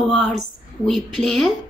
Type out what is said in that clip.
Hours we play.